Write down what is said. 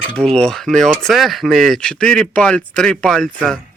Було не оце, не 4 пальця, 3 пальця.